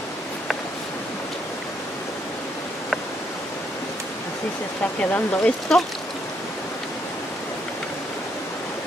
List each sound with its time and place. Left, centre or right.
5.1 s speech: centre
5.7 s speech: centre